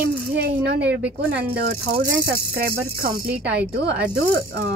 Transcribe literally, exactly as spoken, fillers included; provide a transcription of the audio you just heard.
ನಿಮಗೆ ಇನ್ನೊಂದು ಹೇಳಬೇಕು, ನಂದು thousand subscriber complete ಆಯಿತು. ಅದು.